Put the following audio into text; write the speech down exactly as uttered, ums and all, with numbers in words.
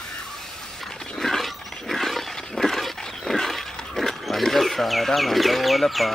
പഞ്ചസാര നല്ലപോലെ.